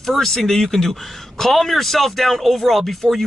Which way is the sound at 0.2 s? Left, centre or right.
Centre.